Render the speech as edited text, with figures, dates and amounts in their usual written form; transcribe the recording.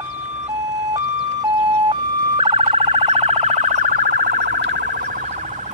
(no speech)